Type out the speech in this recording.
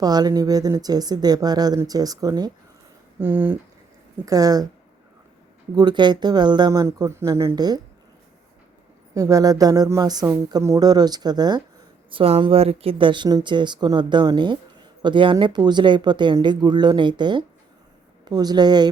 పాలు నివేదన చేసి దీపారాధన చేసుకొని ఇంకా గుడికి అయితే వెళ్దాం అనుకుంటున్నానండి. ఇవాళ ధనుర్మాసం ఇంకా మూడో రోజు కదా, స్వామివారికి దర్శనం చేసుకొని వద్దామని. ఉదయాన్నే పూజలు అయిపోతాయండి గుడిలోనైతే. పూజలు.